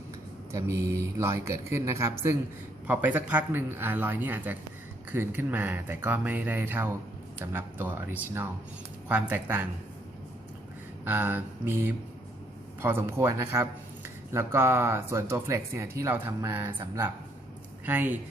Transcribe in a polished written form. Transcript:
จะมีรอยเกิดขึ้นนะครับ ซึ่งพอไปสักพักหนึ่งรอยนี้อาจจะคืนขึ้นมา แต่ก็ไม่ได้เท่าสำหรับตัว Original ความแตกต่าง มี พอสมควรนะครับ แล้วก็ส่วนตัว Flex เนี่ยที่เราทำมาสำหรับ ให้